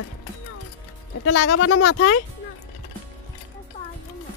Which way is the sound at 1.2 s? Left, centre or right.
Left.